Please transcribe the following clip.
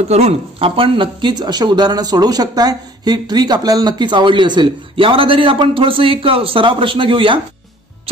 करून आपण नक्कीच असे उदाहरणं सोडवू शकताय. ही ट्रिक आपल्याला नक्कीच आवडली असेल. यावर आधारित आपण थोडंसं एक सराव प्रश्न घेऊया.